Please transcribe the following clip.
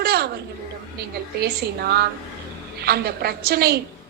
அவர்களிடம் நீங்கள் பேசினால் அந்த பிரச்சனை.